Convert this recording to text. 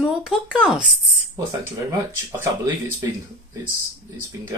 More podcasts. Well, thank you very much. I can't believe it's been going.